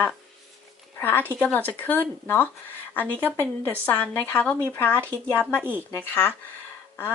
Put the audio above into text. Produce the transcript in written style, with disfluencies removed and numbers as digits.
พระอาทิตย์กำลังจะขึ้นเนาะ อันนี้ก็เป็น The Sun นะคะ ก็มีพระอาทิตย์ยับมาอีกนะคะ